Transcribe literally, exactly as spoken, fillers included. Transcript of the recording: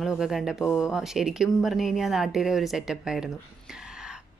ഒക്കെ കണ്ടപ്പോൾ ശരിക്കും പറഞ്ഞു കഴിഞ്ഞാൽ നാട്ടിലെ ഒരു സെറ്റപ്പായിരുന്നു.